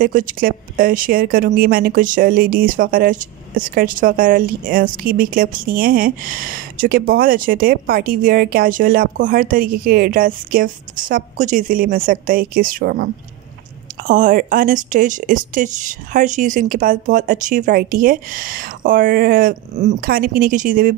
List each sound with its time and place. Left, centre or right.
0.0 s speech: right
14.0 s speech: right